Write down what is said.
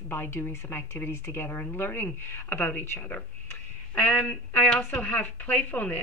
by doing some activities together and learning about each other. I also have playfulness.